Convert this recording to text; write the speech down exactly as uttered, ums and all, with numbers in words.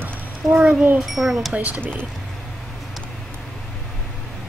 Horrible, horrible place to be.